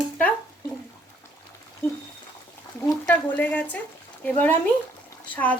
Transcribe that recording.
গুড়টা গলে গেছে। এবার আমি স্বাদ।